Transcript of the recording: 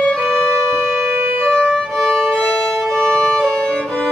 (no speech)